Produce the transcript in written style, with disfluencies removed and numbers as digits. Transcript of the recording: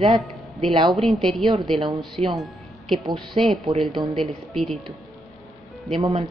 De la obra interior de la unción que posee por el don del Espíritu. Debemos